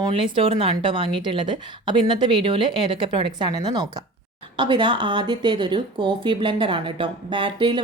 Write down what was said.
Online സ്റ്റോറിൽ നിന്നാണ് കേട്ടോ വാങ്ങിയിട്ടുള്ളത്. അപ്പോൾ ഇന്നത്തെ വീഡിയോയിൽ ഏതൊക്കെ പ്രോഡക്റ്റ്സ് ആണെന്ന് നോക്കാം. അപ്പോൾ ഇതാ ആദ്യത്തേതൊരു കോഫി ബ്ലെൻഡറാണ് കേട്ടോ. ബാറ്ററിയിൽ